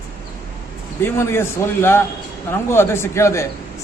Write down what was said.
ಭೀಮನಿಗೆ ಸೋಲಿಲ್ಲ. ನನಗೂ ಅಧ್ಯಕ್ಷ ಕೇಳಿದೆ.